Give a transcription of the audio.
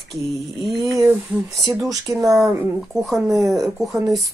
И сидушки на кухонный